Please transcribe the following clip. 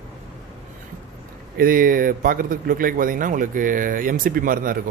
இது பார்க்குறதுக்கு look like பார்த்தீங்கன்னா உங்களுக்கு எம்சிபி மாதிரி தான் இருக்கும்.